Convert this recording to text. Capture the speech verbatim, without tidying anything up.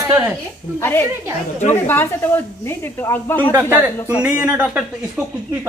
अरे जो भी बाहर से तो वो नहीं देखते अखबार। तुम डॉक्टर है, तुम नहीं है ना डॉक्टर, तो इसको कुछ भी।